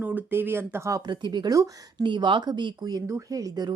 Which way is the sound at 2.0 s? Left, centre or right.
Right.